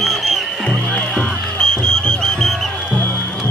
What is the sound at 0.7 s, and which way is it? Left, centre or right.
Music, left.